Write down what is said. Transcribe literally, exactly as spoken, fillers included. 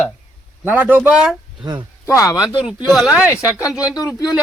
નાના ટોપર. તો આવાન તો રૂપિયો હલાય, શકન જોઈને તો રૂપિયો.